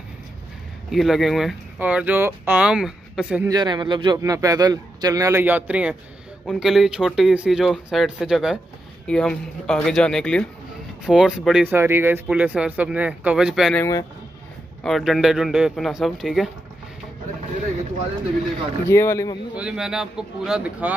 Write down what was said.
ये लगे हुए हैं। और जो आम पैसेंजर हैं, मतलब जो अपना पैदल चलने वाले यात्री हैं, उनके लिए छोटी सी जो साइड से जगह है, ये हम आगे जाने के लिए। फोर्स बड़ी सारी गई, पुलिस और सब ने कवच पहने हुए हैं और डंडे डुंडे अपना सब, ठीक है। ये वाली मम्मी तो जी मैंने आपको पूरा दिखा।